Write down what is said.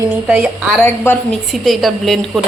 তাই আর একবার মিক্সিতে এটা ব্লেন্ড করে।